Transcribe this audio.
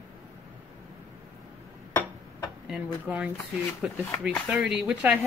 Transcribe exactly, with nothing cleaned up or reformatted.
And we're going to put the three thirty, which I